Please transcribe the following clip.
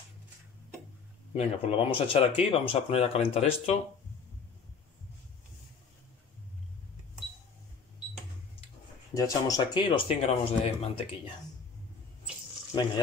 Venga, pues lo vamos a echar aquí, vamos a poner a calentar esto. Ya echamos aquí los 100 gramos de mantequilla. Venga, ya.